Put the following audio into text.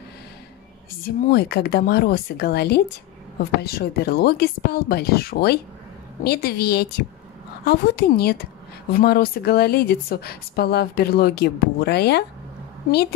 Зимой, когда мороз и гололедь, в большой берлоге спал большой медведь. А вот и нет. В мороз и гололедицу спала в берлоге бурая медведица.